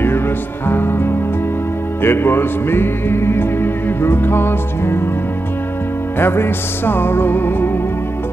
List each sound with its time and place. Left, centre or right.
0.7 s music: left
6.1 s music: left